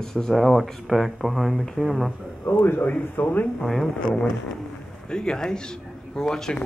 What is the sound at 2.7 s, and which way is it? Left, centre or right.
Speech, left.